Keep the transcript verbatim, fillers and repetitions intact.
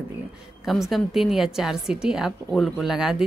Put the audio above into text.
दिए। कम से कम तीन या चार सीटी आप ओल को लगा दीजिए।